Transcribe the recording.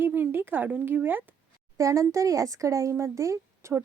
ही भेंडी काढून घेऊयात. त्यानंतर याच कढाईमध्ये छोटा